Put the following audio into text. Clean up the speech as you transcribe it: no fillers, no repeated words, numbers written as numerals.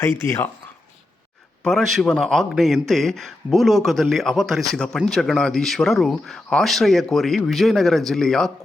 ಐತಿಹ್ಯ. ಪರಶಿವನ ಆಜ್ಞೆಯಂತೆ ಭೂಲೋಕದಲ್ಲಿ ಅವತರಿಸಿದ ಪಂಚಗಣಾಧೀಶ್ವರರು ಆಶ್ರಯ ಕೋರಿ ವಿಜಯನಗರ ಜಿಲ್ಲೆಯ.